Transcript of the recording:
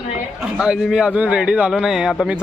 आणि मी अजून रेडी झालो नाही. आता मी.